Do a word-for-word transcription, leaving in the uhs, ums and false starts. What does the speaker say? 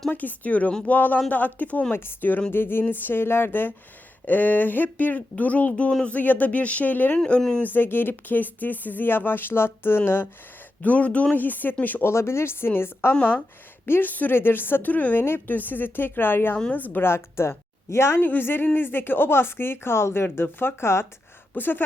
Yapmak istiyorum, bu alanda aktif olmak istiyorum dediğiniz şeyler de e, hep bir durulduğunuzu ya da bir şeylerin önünüze gelip kestiği, sizi yavaşlattığını, durduğunu hissetmiş olabilirsiniz ama bir süredir Satürn ve Neptün sizi tekrar yalnız bıraktı. Yani üzerinizdeki o baskıyı kaldırdı. Fakat bu sefer